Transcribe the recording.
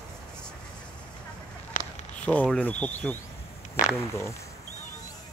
쏘아 올리는 폭죽 구경도.